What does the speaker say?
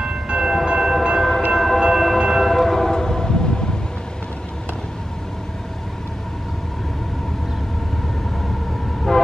(no speech)